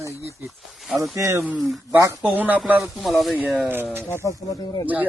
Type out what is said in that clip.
येते. आता ते बाग पाहून आपला तुम्हाला आता 4-5 प्लॉट म्हणजे.